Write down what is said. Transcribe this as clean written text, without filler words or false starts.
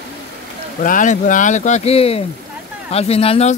Purale, purale, aquí. Al final no.